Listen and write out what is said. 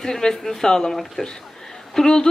Getirilmesini sağlamaktır. Kurulduğu